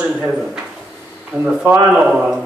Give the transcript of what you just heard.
In heaven. And the final one.